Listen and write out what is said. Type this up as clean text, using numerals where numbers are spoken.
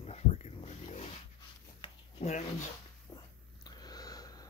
The freaking video lens.